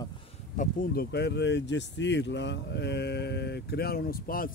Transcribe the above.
Appunto per gestirla, creare uno spazio.